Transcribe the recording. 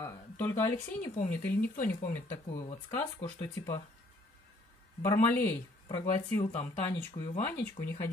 Только Алексей не помнит или никто не помнит такую вот сказку, что типа Бармалей проглотил там Танечку и Ванечку, не ходи.